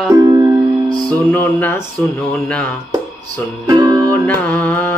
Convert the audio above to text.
सुनो ना सुनो ना सुन लो ना।